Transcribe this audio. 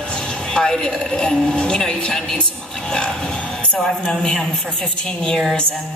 I did. And, you know, you kind of need someone like that. So I've known him for 15 years, and